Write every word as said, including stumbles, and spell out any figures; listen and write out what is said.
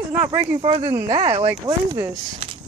It's not breaking farther than that. Like, what is this?